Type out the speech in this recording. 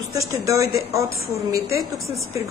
Ще дойде от формите. Тук съм си